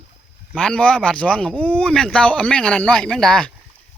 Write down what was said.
หมานบ่บาทสองอู้ยแมงเต่าเอาแมงอันนั้นน้อยแมงดา